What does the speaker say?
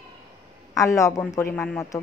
আর লবণ পরিমাণ মতো।